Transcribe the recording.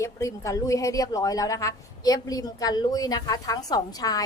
เย็บริมกันลุ่ยให้เรียบร้อยแล้วนะคะ เย็บริมกันลุ่ยนะคะ ทั้งสองชาย